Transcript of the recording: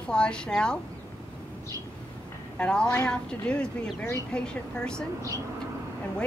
Camouflage now. And all I have to do is be a very patient person and wait.